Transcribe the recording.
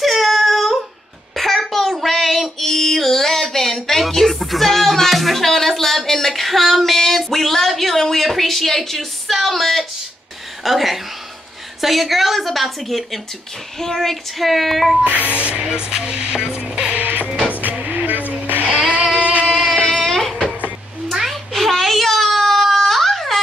To Purple Rain 11. Thank you so much for showing us love in the comments. We love you and we appreciate you so much. Okay, so your girl is about to get into character. Hey y'all.